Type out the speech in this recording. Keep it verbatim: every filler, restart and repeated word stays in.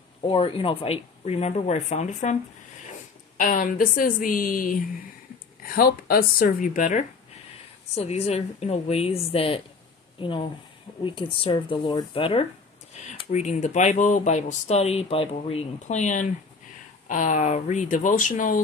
Or, you know, if I remember where I found it from. Um, this is the Help Us Serve You Better. So these are, you know, ways that, you know, we could serve the Lord better. Reading the Bible, Bible study, Bible reading plan, uh, read devotionals.